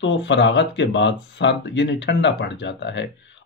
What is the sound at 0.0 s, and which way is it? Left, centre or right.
Speech, left.